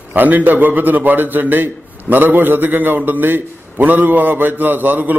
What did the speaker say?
అన్నింటా గోప్యతను పాటించండి. నరఘోష అధికంగా ఉంటుంది. పునర్వివాహ ప్రయత్నాలు సానుకూల.